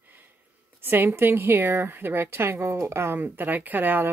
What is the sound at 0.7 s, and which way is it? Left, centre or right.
Speech, right.